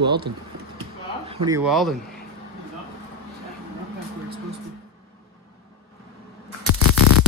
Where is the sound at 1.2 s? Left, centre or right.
Centre.